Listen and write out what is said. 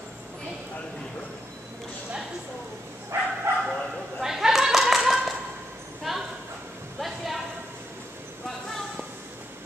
Okay. How did he hurt? Left is old. Well, I know that. Right, come, come, come, come, come. Come. Left, get out. Go out, come.